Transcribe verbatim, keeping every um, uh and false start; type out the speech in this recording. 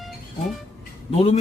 어? 노르메.